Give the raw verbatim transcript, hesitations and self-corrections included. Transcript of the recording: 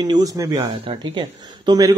News में भी आया था, ठीक है। तो मेरे को।